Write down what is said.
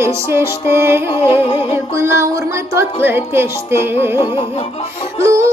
Greșește, până la urmă tot plătește.